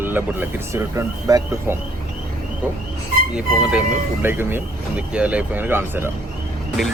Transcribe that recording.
എല്ലാം വീട്ടിലെ തിരിച്ച് return back to home. അപ്പോൾ ഈ പോകുന്ന ടൈമിൽ ഫുഡ് കഴിക്കുന്നതും എന്തൊക്കെയാ ലൈഫ് അങ്ങനെ കാണിച്ചു തരാം.